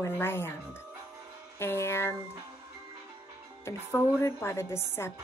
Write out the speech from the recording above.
Land, and enfolded by the